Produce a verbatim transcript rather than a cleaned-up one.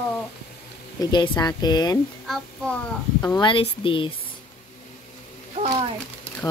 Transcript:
Bigay sa akin. Opo. Oh, what is this? Card.